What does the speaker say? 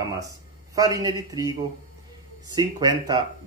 Farinha de trigo, 50